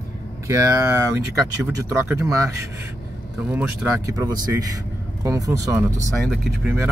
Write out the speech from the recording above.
Que é o indicativo de troca de marchas. Então eu vou mostrar aqui para vocês como funciona. Eu tô saindo aqui de primeira